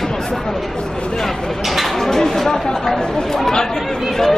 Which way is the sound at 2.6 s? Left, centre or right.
Centre.